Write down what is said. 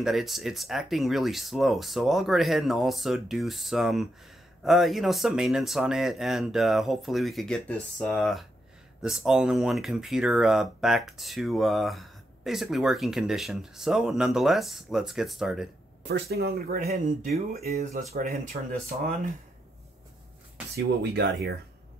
That it's acting really slow. So I'll go ahead and also do some, you know, some maintenance on it, and hopefully we could get this all-in-one computer back to basically working condition. So nonetheless, let's get started. First thing I'm gonna go ahead and do is let's go ahead and turn this on. See what we got here.